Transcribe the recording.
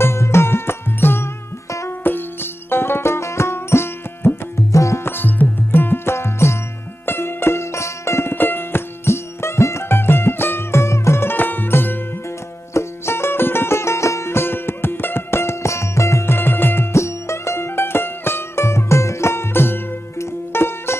(no speech)